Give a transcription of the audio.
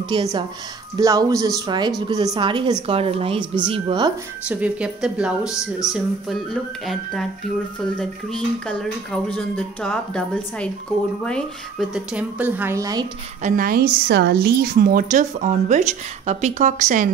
Here's a blouse stripes because the sari has got a nice busy work, so we've kept the blouse simple. Look at that beautiful, the green color cows on the top, double side korvai with the temple highlight, a nice leaf motif on which peacocks and